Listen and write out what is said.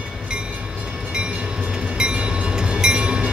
(no speech)